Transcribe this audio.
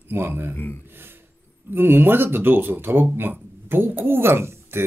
まあね。でもお前だったらどう？そのタバコ、まあ、膀胱がんって。